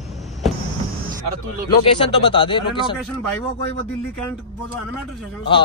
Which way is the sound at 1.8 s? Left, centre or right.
Centre.